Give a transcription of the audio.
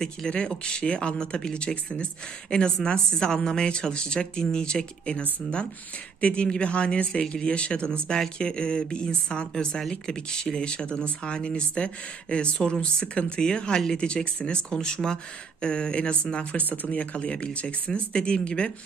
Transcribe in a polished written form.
O kişiye anlatabileceksiniz. En azından sizi anlamaya çalışacak, dinleyecek en azından. Dediğim gibi hanenizle ilgili yaşadığınız, belki bir insan, özellikle bir kişiyle yaşadığınız hanenizde sorun, sıkıntıyı halledeceksiniz. Konuşma en azından fırsatını yakalayabileceksiniz. Dediğim gibi.